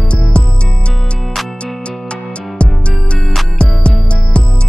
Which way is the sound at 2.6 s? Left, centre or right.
Left.